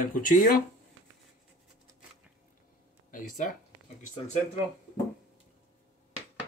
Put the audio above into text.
El cuchillo. Ahí está. Aquí está el centro.